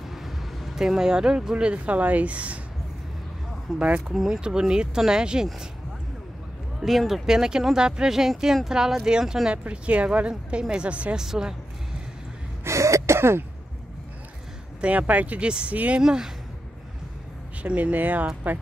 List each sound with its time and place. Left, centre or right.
0.0 s speech: centre; by 2.6 s right
3.7 s speech: centre
4.4 s speech: centre
6.8 s speech: centre
7.2 s speech: centre
9.5 s a woman's voice: right
11.1 s speech: centre
12.6 s throat clearing: right
14.8 s a woman's voice: right
16.0 s speech: centre
17.6 s speech: right